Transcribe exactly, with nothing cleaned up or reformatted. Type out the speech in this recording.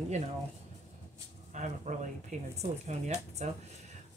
You know, I haven't really painted silicone yet, so.